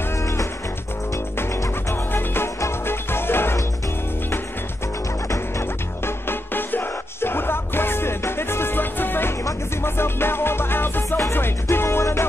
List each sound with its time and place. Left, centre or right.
1.1 s music: left
5.3 s music: left